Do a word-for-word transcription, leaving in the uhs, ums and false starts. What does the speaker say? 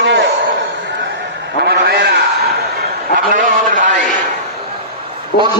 আমার ভাইয়েরা, আপনারা আমাদের ভাই। বন্ধু।